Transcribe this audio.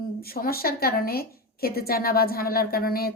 সমস্যার কারণে খেতে চায় না বা ঝামেলার কারণে।